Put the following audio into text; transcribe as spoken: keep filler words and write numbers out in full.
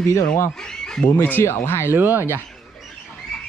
Phí rồi đúng không? bốn mươi triệu hai lứa nhỉ.